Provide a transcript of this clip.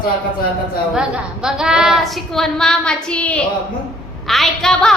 कचा कचा. बघा बघा, शिकवण मामाची. हो, मग. ऐका.